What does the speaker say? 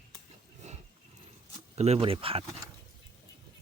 ก็เลยบ่ได้ผัด